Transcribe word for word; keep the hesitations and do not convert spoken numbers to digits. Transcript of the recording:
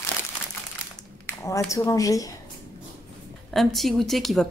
On va tout ranger. Un petit goûter qui va